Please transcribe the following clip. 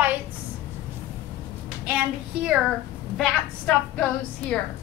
Whites, and here, that stuff goes here.